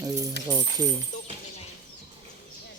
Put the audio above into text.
เออ ก็โอเค